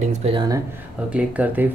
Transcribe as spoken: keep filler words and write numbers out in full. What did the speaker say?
Settings पे जाना है और क्लिक करते ही।